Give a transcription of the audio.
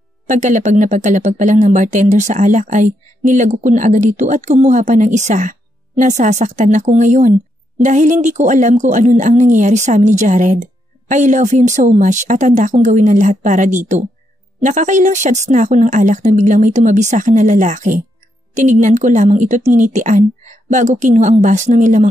Pagkalapag na pagkalapag pa lang ng bartender sa alak ay nilagok ko na agad ito at kumuha pa ng isa. Nasasaktan ako ngayon dahil hindi ko alam kung ano na ang nangyayari sa amin ni Jared. I love him so much at handa akong gawin ang lahat para dito. Nakakailang shots na ako ng alak na biglang may tumabi sa akin na lalaki. Tinignan ko lamang ito at nginitian bago kinuha ang baso na may lamang.